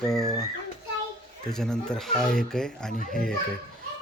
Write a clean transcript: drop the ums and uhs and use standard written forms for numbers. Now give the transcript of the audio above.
त्याच्यानंतर हा एक आहे आणि हे एक आहे.